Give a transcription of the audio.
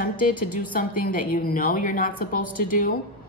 Tempted to do something that you know you're not supposed to do.